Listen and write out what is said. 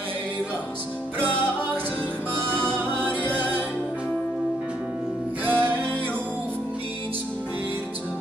Was prachtig, maar jij hoeft niets meer te.